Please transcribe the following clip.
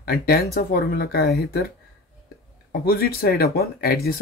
आणि टॅनचा फॉर्म्युला काय आहे? तर opposite side upon adjacent.